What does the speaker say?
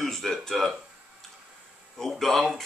That old Donald.